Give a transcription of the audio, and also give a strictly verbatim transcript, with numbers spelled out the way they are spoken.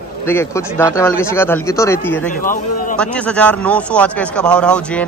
देखिए कुछ दांत माल की शिकायत हल्की तो रहती है। देखिए पच्चीस हजार नौ सौ आज का इसका भाव रहा। जैन।